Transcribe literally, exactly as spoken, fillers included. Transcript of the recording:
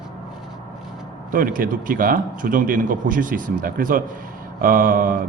또 이렇게 높이가 조정되는 거 보실 수 있습니다. 그래서 어,